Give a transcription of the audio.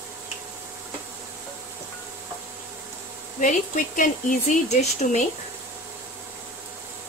Very quick and easy dish to make.